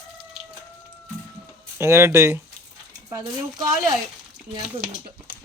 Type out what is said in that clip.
എങ്ങനെയുണ്ട്? പകുതി മുക്കാലായി ഞാൻ തിന്നിട്ട്.